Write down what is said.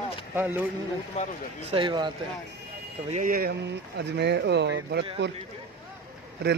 हाँ लूट मार हो जाती है। सही बात है। तो भैया ये हम अजमेर भरतपुर।